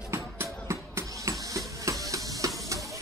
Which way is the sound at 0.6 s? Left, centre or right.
Right.